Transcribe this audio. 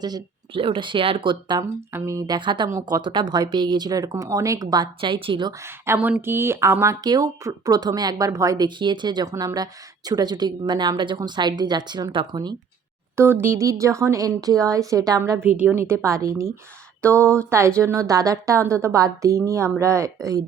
ওটা শেয়ার করতাম, আমি দেখাতাম ও কতটা ভয় পেয়ে গিয়েছিলো। এরকম অনেক বাচ্চাই ছিল, এমনকি আমাকেও প্রথমে একবার ভয় দেখিয়েছে যখন আমরা ছুটাছুটি, মানে আমরা যখন সাইড দিয়ে যাচ্ছিলাম তখনই। তো দিদির যখন এন্ট্রি হয় সেটা আমরা ভিডিও নিতে পারিনি, তো তাই জন্য দাদারটা অন্তত বাদ দিইনি আমরা। এই।